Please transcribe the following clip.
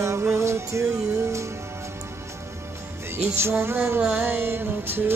Wrote to you, each one a line or two.